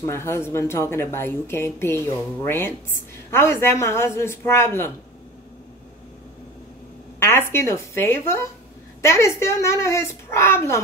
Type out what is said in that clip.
My husband talking about you can't pay your rent. How is that my husband's problem? Asking a favor? That is still none of his problem.